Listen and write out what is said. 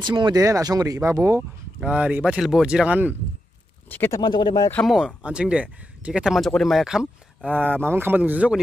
Chimongode na·song re·babo, re·batelbo jerangan ticket man·jokode maia kamo, an·chingde. Ticket man·jokode maia kam, mamung kamo dongjajok, uni.